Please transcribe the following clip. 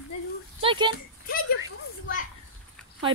Joking. Take your bum's wet. My